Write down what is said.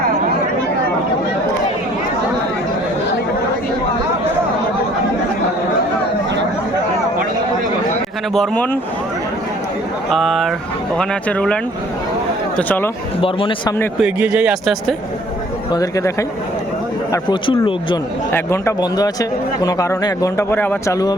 এখানে বর্মন আর ওখানে আছে রোল্যান্ড। তো চলো বর্মনের সামনে একটু এগিয়ে যাই আস্তে আস্তে, তোমাদেরকে দেখাই। আর প্রচুর লোকজন, 1 ঘন্টা বন্ধ আছে কোনো কারণে, 1 ঘন্টা পরে আবার চালু হবে।